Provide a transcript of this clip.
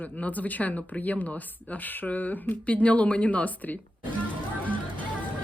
Надзвичайно приємно, аж підняло мені настрій.